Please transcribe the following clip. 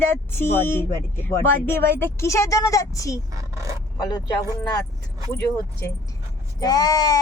যাচ্ছি বড়দির বাড়িতে। বড়দির বাড়িতে। কিসের জন্য যাচ্ছি? বলো, জগন্নাথ পুজো হচ্ছে। হ্যাঁ।